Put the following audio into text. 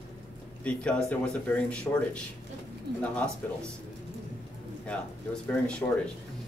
Because there was a barium shortage in the hospitals. Yeah, there was a barium shortage.